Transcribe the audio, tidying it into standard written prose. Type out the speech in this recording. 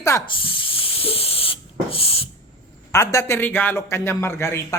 Adda ti regalo kaniam, Margarita.